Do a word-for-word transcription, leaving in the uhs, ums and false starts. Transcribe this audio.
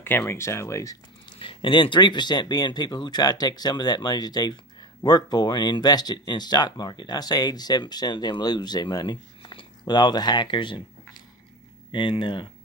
Camera ain't sideways. And then three percent being people who try to take some of that money that they've worked for and invest it in stock market. I say eighty-seven percent of them lose their money with all the hackers and, and uh,